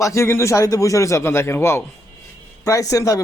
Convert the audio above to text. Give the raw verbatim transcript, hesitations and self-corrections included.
পাখিও কিন্তু শাড়িতে বসে রয়েছে আপনার দেখেন। Wow, price same থাকবে।